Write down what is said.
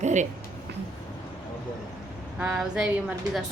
ઘરે. હા, જાવી અમારે બીજા.